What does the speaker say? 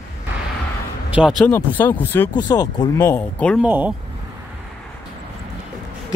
자, 저는 부산 구석구석 골목 골목.